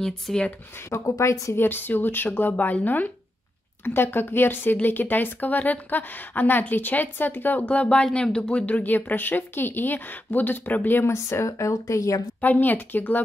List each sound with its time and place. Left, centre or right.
0.3 s speech: centre
0.8 s a woman's voice: left
1.6 s speech: left
3.8 s speech: left
11.1 s speech: left
12.4 s speech: left